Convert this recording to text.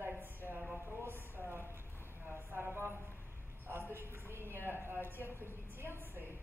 Задать вопрос, Сара, вам с точки зрения тех компетенций,